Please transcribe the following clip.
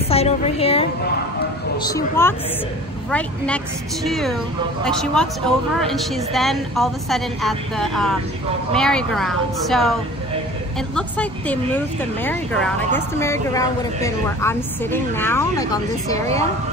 Side over here, she walks right next to, like she walks over and she's then all of a sudden at the merry-go-round. So it looks like they moved the merry-go-round. I guess the merry-go-round would have been where I'm sitting now, like on this area.